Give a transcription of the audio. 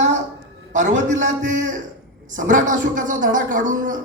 पार्वतीला ते सम्राट अशोकाचा धडा काढून.